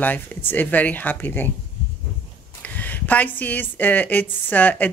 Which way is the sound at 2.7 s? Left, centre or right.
Left.